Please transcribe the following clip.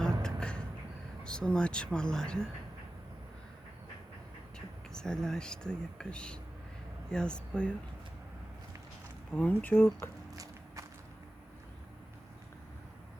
Artık son açmaları. Çok güzel açtı yakış yaz boyu. Boncuk.